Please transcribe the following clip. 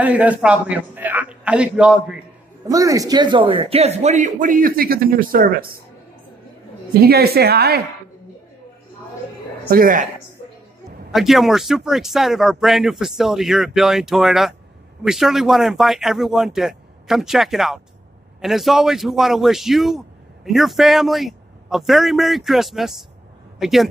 I think that's probably, I think we all agree. And look at these kids over here. Kids, what do you think of the new service? Can you guys say hi? Look at that. Again, we're super excited about our brand new facility here at Buehling Toyota. We certainly want to invite everyone to come check it out. And as always, we want to wish you and your family a very Merry Christmas. Again,